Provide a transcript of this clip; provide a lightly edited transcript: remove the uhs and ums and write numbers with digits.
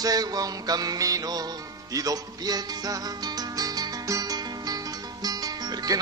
Segua un cammino di doppiezza, perché.